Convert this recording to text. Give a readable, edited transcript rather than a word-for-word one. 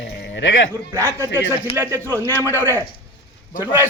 ಇವ್ರು ಬ್ಲಾಕ್ ಅಧ್ಯಕ್ಷ, ಜಿಲ್ಲಾಧ್ಯಕ್ಷರು ಅನ್ಯಾಯ ಮಾಡವ್ರೆ. ಚಲುವರಾಯ.